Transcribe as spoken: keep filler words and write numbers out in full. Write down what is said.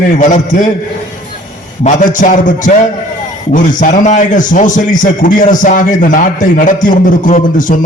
வளர்த்து மதச்சார்பற்ற ஒரு சனநாயக சோசலிச குடியரசாக இந்த நாட்டை நடத்தி வந்திருக்கிறோம் என்று சொன்ன.